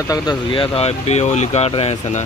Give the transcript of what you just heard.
तक धस गया था, अभी वो निकाल रहे हैं सना।